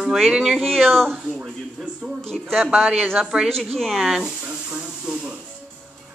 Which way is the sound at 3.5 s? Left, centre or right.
Centre.